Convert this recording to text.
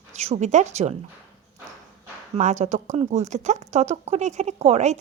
সুবিধার জন্য। মা যতক্ষণ গুলতে থাক ততক্ষণ এখানে কড়াইতে।